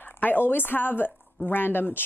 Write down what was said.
I always have random